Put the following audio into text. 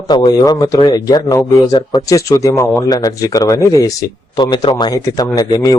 હોય એવા મિત્રોએ 11/9/2025 સુધીમાં ઓનલાઈન અરજી કરવાની રહેશે. તો મિત્રો, માહિતી તમને ગમી.